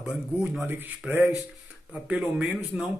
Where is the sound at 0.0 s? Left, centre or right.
Centre.